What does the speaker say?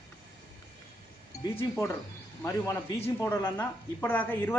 Bleaching powder మరియు మన bleaching పౌడర్లు అన్న ఇప్పటిదాకా 20.